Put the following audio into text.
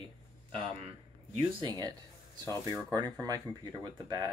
Using it, so I'll be recording from my computer with the